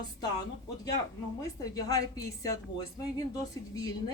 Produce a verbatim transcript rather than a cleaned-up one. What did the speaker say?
Наостанок, от я навмисно одягаю п'ятдесят восьмий, він досить вільний.